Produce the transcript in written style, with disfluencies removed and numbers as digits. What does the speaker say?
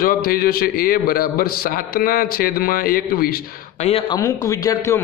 જવાબ થઈ જશે એ બરાબર 7ના છેદમાં 21. અહીંયા અમુક વિદ્યાર્થીઓ